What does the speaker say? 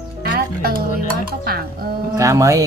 Cá tươi quá các bạn ơi. Cá mới.